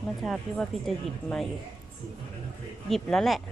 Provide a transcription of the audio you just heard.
เมื่อเช้าพี่ว่าพี่จะหยิบมาอยู่ หยิบแล้วแหละ